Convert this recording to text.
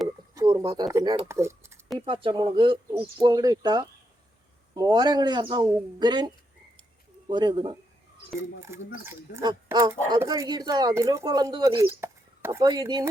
ചോറും പാത്രത്തിന്റെ അടപ്പ്. ഈ പച്ചമുളക് ഉപ്പും അങ്ങോട്ട് ഇട്ടാൽ മോരങ്ങോട്ട് ചേർത്താൽ ഉഗ്രൻ ഒരിതാണ്. ആ അത് കഴുകിയെടുത്താൽ അതിൽ കൊള്ളന്ത് മതി. അപ്പോൾ ഇതിൽ നിന്ന്.